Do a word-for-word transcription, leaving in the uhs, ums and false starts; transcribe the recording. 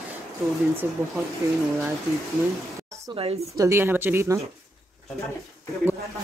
दो दिन से बहुत पेन हो रहा है टीथ में। सो गाइस जल्दी आए हैं बच्चे भी इतना।